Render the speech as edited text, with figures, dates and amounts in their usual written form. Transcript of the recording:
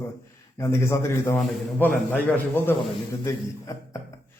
গান্ধীকে জাতির পিতা মানে কিনা বলেন, লাইভে আসে বলতে বলেন, একটু দেখি।